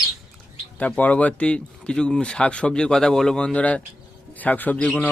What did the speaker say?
তা পরবর্তী কিছু শাক সবজির কথা বলবো বন্ধুরা। শাক সবজিগুলো।